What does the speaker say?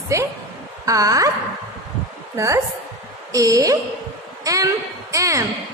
Say R plus A M M.